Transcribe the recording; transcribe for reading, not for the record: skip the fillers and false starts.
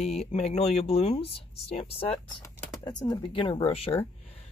The Magnolia Blooms stamp set. That's in the beginner brochure.